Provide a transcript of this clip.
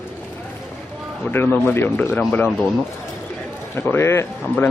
ഇവിടെ ഒരു നിർമ്മിതിയുണ്ട്, ഇതൊരു അമ്പലമാണെന്ന് തോന്നുന്നു. പിന്നെ കുറേ അമ്പലങ്ങൾ.